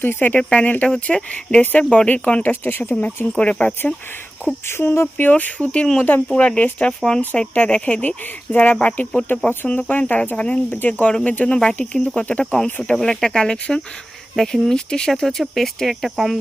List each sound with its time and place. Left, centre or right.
0.0 s speech: left
4.6 s speech: left; by 10.6 s centre
10.7 s speech: left
11.0 s speech: centre
13.0 s speech: centre